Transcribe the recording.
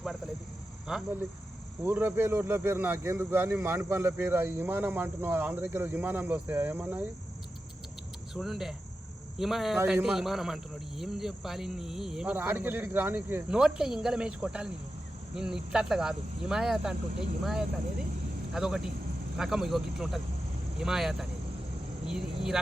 పడతలేదు. మళ్ళీ ఊర్ల పేరు ఊర్ల పేరు నాకెందుకు కానీ మామిడి పండ్ల పేరు ఆ విమానం అంటున్నావు. ఆంధ్రకిలో విమానంలో వస్తాయా ఏమన్నా? చూడండి, హిమాయత్ అంటే విమానం అంటున్నాడు. ఏం చెప్పాలి నీ ఏం? మరి ఆడికి ఈడికి రానికి. నోట్లో ఇంగళం వేసి కొట్టాలి నిన్ను. నిన్ను ఇట్లా అట్లా కాదు. హిమాయత్ అంటుంటే హిమాయత్ అనేది అదొకటి రకం. ఇగో గిట్ల ఉంటుంది హిమాయత్ అనేది. ఈ.